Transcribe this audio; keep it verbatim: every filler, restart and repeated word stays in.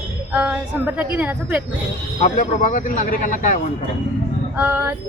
अ, शंभर टक्के देण्याचा प्रयत्न करू. आपल्या प्रभागातील नागरिकांना काय आवाहन करा? अ,